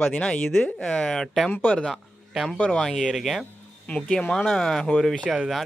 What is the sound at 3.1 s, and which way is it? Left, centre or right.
Speech, centre.